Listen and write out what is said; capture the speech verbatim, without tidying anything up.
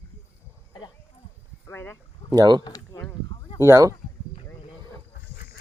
เอาไปนะ หยัง หยัง